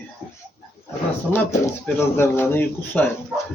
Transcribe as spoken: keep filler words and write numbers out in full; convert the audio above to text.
Она сама, в принципе, раздерла, она ее кусает.